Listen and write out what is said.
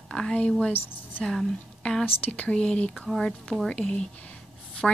I was asked to create a card for a friend.